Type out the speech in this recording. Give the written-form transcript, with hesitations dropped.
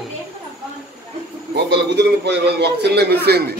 బొబ్బలు కుదిరింది పోయి రోజు ఒక చిన్న మిస్ అయింది.